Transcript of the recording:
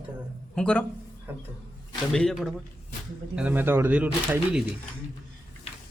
શું કરો? તો બેસી જા ફટાફટ. નહીં તો મેં તો અડધી રોટલી ખાઈ બી લીધી.